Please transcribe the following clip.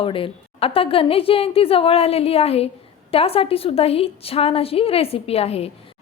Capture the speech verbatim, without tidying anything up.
आवडेल. आता गणेश जयंती जवळ आलेली आहे, त्यासाठी सुद्धा ही छान अशी रेसिपी आहे.